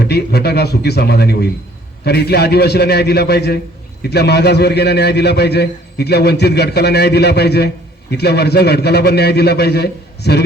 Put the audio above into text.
घटक हा सुखी समाधानी होईल. कारण इथल्या आदिवासीला न्याय दिला पाहिजे, इथल्या मागासवर्गीयांना न्याय दिला पाहिजे, इथल्या वंचित घटकाला न्याय दिला पाहिजे, इथल्या वरच्या घटकाला पण न्याय दिला पाहिजे. सर्व.